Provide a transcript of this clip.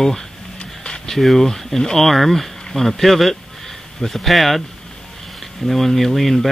To an arm on a pivot with a pad, and then when you lean